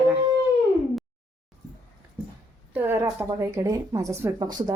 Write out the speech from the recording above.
तर आता बघा, इकडे माझा स्वयंपाकसुद्धा.